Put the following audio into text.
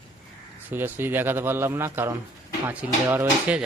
সোজাসুজি দেখাতে পারলাম না, কারণ পাঁচিল দেওয়া রয়েছে।